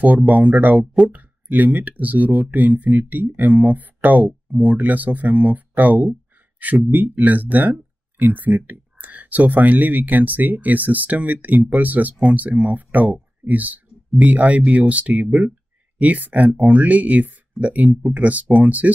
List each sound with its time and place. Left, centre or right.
0.0 s speech: right